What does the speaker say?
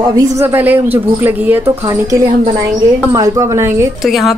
अभी सबसे पहले मुझे भूख लगी है तो खाने के लिए हम बनाएंगे, हम मालपुआ बनाएंगे। तो यहाँ